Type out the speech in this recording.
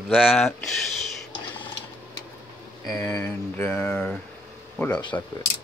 That, and what else I put?